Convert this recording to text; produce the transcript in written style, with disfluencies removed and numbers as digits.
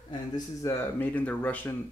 And this is made in the Russian